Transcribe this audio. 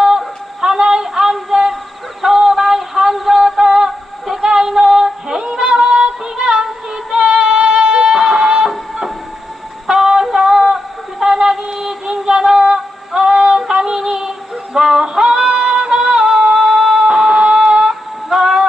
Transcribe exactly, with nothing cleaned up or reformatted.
家内安全、商売繁盛と世界の平和を祈願して、東照草薙神社の大神にご奉納。ご。